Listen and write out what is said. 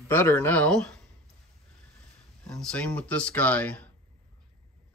Better now. And same with this guy.